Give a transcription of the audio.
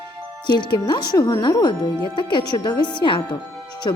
Тільки в нашого народу є таке чудове свято, що